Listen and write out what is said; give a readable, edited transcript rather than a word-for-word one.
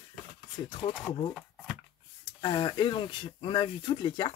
C'est trop trop beau. Et donc, on a vu toutes les cartes.